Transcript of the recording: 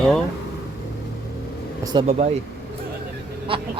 Oh. Basta babae.